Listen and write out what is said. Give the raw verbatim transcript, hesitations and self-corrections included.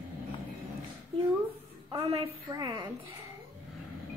You are my friend.